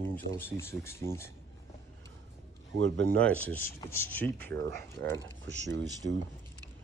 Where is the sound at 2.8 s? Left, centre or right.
Right.